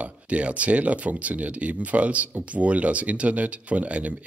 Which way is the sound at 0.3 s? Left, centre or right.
Right.